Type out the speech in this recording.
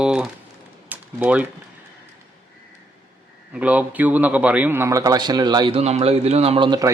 Ball globe cube എന്നൊക്കെ പറയും നമ്മളെ കളക്ഷനിലുള്ള. ഇതും ഇതിലും നമ്മളൊന്ന് ട്രൈ.